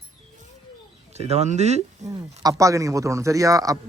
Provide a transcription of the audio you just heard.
சரி, இதை வந்து அப்பாவுக்கு நீங்கள் போட்டுடணும், சரியா?